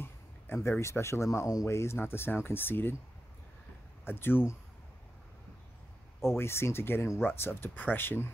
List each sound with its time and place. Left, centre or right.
0.0 s speech: left
4.0 s speech: left
6.3 s speech: left